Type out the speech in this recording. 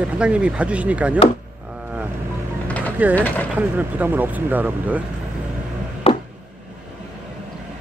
반장님이 봐주시니까요. 크게 파는 데는 부담은 없습니다, 여러분들.